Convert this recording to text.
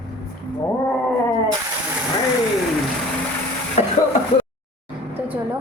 তো চলো।